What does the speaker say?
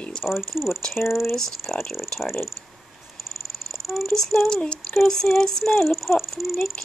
Are you a terrorist? God, you're retarded. I'm just lonely. Girls say I smile apart from Nikki.